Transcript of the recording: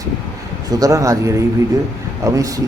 সুতরাং আজকের এই ভিডিও আমি শ্রী